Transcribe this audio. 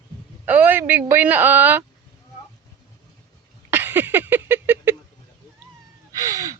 Uy, big boy na ah.